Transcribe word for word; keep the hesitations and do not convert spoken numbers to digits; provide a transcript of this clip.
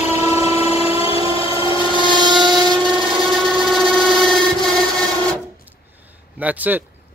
And that's it.